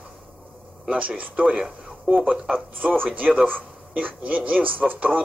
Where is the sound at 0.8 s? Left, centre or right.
Right.